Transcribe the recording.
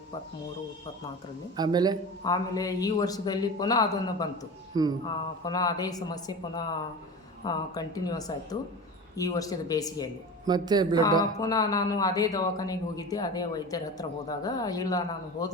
23, 24ರಲ್ಲಿ. ಆಮೇಲೆ? ಆಮೇಲೆ ಈ ವರ್ಷದಲ್ಲಿ ಪುನಃ ಅದನ್ನು ಬಂತು. ಪುನಃ ಅದೇ ಸಮಸ್ಯೆ ಪುನಃ ಕಂಟಿನ್ಯೂಸ್ ಆಯಿತು ಈ ವರ್ಷದ ಬೇಸಿಗೆಯಲ್ಲಿ. ಮತ್ತೆ ಬ್ಲಡ್? ಪುನಃ ನಾನು ಅದೇ ದವಾಖಾನೆಗೆ ಹೋಗಿದ್ದೆ. ಅದೇ ವೈದ್ಯರ ಹತ್ರ ಹೋದಾಗ, ಇಲ್ಲ, ನಾನು ಹೋದ.